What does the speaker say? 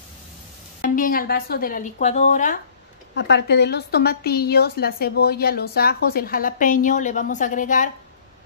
También al vaso de la licuadora, aparte de los tomatillos, la cebolla, los ajos, el jalapeño, le vamos a agregar.